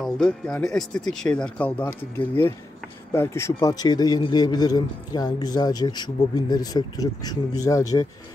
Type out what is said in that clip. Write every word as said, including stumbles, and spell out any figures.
Kaldı. Yani estetik şeyler kaldı artık geriye. Belki şu parçayı da yenileyebilirim. Yani güzelce şu bobinleri söktürüp şunu güzelce.